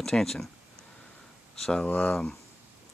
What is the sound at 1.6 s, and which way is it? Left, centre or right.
Speech, centre.